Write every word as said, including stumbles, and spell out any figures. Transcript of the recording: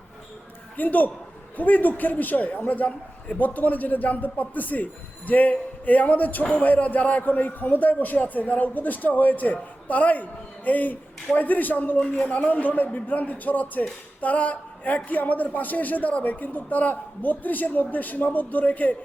কিন্তু খুবই দুঃখের বিষয়, আমরা জান বর্তমানে যেটা জানতে পারতেছি যে এই আমাদের ছোট ভাইরা যারা এখন এই ক্ষমতায় বসে আছে, যারা উপদেষ্টা হয়েছে, তারাই এই পঁয়ত্রিশ আন্দোলন নিয়ে নানান ধরনের বিভ্রান্তি ছড়াচ্ছে। তারা একই আমাদের পাশে এসে দাঁড়াবে, কিন্তু তারা বত্রিশের মধ্যে সীমাবদ্ধ রেখে।